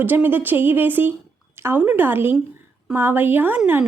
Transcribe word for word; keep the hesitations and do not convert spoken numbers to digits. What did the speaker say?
భుజం మీద చెయ్యి వేసి, అవును డార్లింగ్ మావయ్య అన్నాను.